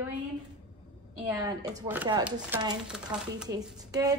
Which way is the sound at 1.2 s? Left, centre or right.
Centre.